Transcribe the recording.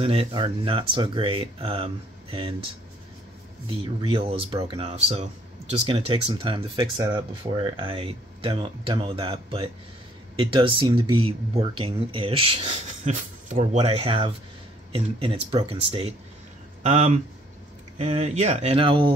In it are not so great, and the reel is broken off, so just going to take some time to fix that up before I demo that, but it does seem to be working-ish for what I have in its broken state. Yeah, and I will.